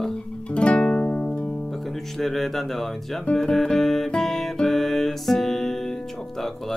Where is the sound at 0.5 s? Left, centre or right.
Left.